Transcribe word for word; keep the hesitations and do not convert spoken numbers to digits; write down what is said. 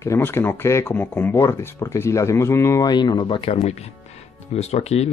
Queremos que no quede como con bordes, porque si le hacemos un nudo ahí no nos va a quedar muy bien. Entonces esto aquí.